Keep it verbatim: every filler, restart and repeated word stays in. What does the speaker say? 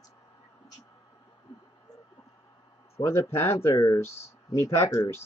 For the Panthers, me Packers.